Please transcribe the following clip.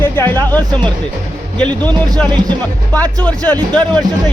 ते द्यायला असमर्थ आहेत. गेली 2 वर्ष झाली, 5 वर्ष झाली, दरवर्षाचा.